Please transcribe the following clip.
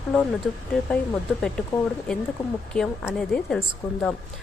నుదుటిపై ముద్దు పెట్టుకోవడం ఎందుకు ముఖ్యం అనేది తెలుసుకుందాం.